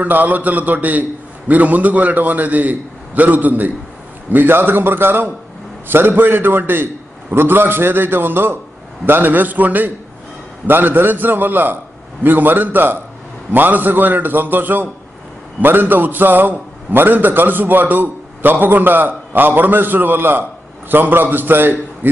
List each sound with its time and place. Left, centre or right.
0.0 s a man's voice: right